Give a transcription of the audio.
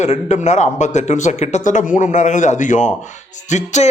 2 மணி நேரம் 58 நிமிஷம், கிட்டத்தட்ட 3 மணி நேரங்கிறது அதிகம். ஸ்டிச்சை.